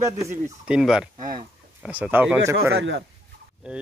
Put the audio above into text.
দিছি বীজ। তিনবার? হ্যাঁ। আচ্ছা, তাও কনসেপ্ট করে।